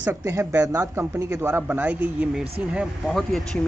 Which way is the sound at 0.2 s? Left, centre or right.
Right.